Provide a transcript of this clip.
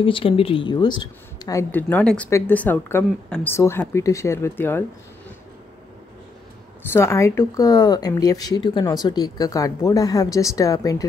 Which can be reused. I did not expect this outcome. I'm so happy to share with you all. So I took a MDF sheet. You can also take a cardboard. I have just painted.